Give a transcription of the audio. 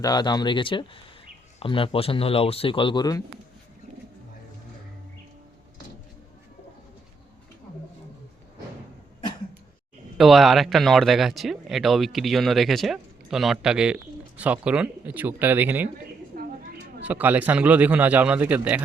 টাকা দাম রেখেছে। আপনার পছন্দ হলে অবশ্যই কল করুন। এবার আর একটা নট দেখাচ্ছি, এটাও বিক্রির জন্য রেখেছে। তো নটটাকে শখ করুন, চোখটাকে দেখে নিন। সব কালেকশানগুলো দেখুন, আজ আপনাদেরকে দেখা।